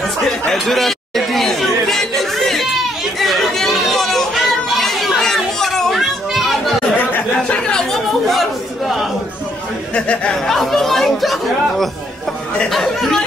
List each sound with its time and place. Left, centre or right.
0.5 s chatter: centre
7.4 s chatter: centre
7.7 s chatter: centre
9.9 s speech: left
10.4 s chatter: centre
12.6 s speech: centre